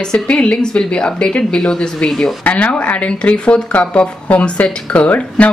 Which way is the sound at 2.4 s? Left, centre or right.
Left.